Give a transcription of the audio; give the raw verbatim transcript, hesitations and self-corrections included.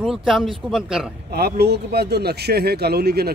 Rule से हम इसको बंद कर रहे हैं। आप लोगों के पास जो नक्शे हैं, कॉलोनी के।